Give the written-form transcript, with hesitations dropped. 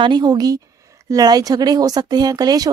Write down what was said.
होगी, लड़ाई झगड़े हो सकते हैं, कलेश।